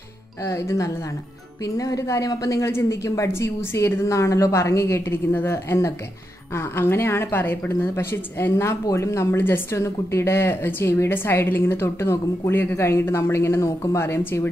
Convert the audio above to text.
ഇത് നല്ലതാണ്. പിന്നെ ഒരു കാര്യം, അപ്പം നിങ്ങൾ ചിന്തിക്കും ബഡ്സ് യൂസ് ചെയ്യരുതെന്നാണല്ലോ പറഞ്ഞു കേട്ടിരിക്കുന്നത് എന്നൊക്കെ. അങ്ങനെയാണ് പറയപ്പെടുന്നത്. പക്ഷെ എന്നാൽ പോലും നമ്മൾ ജസ്റ്റ് ഒന്ന് കുട്ടിയുടെ ചെവിയുടെ സൈഡിൽ ഇങ്ങനെ തൊട്ട് നോക്കുമ്പോൾ, കുളിയൊക്കെ കഴിഞ്ഞിട്ട് നമ്മളിങ്ങനെ നോക്കുമ്പോൾ അറിയാം ചെവിയുടെ